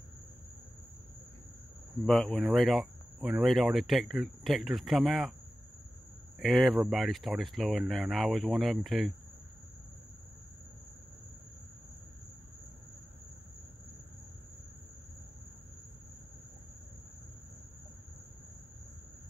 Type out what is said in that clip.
But when the radar detectors come out, everybody started slowing down. I was one of them too.